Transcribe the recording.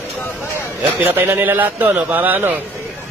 Eh, pinatay na nila lahat doon, oh, para ano.